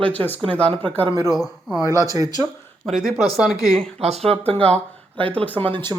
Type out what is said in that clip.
Apply చేసుకుని దాని ప్రకారం మీరు ఇలా చేయొచ్చు. మరి ఇది ప్రస్తుతానికి రాష్ట్ర వ్యాప్తంగా రైతులకు సంబంధించి.